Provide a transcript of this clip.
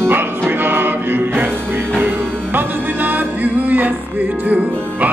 Mothers, we love you, yes we do. Mothers, we love you, yes we do.